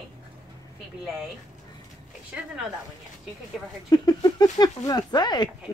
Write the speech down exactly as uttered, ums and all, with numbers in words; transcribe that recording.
Phoebe Lay. Okay, she doesn't know that one yet, so you could give her her treat. I was gonna say. Okay.